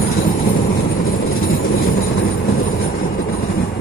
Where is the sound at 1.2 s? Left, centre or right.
Left.